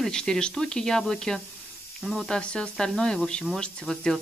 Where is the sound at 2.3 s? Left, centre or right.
Centre.